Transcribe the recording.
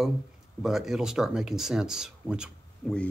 But it'll start making sense once we